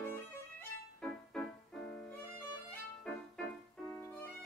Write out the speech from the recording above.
(no speech)